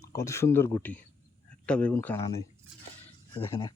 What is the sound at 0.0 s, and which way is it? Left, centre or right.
Speech, centre.